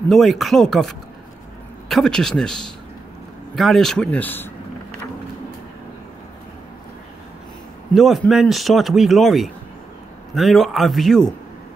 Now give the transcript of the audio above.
Nor a cloak of covetousness. God is witness. Nor of men sought we glory, neither of you.